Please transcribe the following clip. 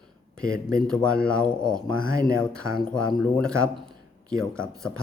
เพจเบญจวรรณเราออกมาให้แนวทางความรู้นะครับ เกี่ยวกับสภาพ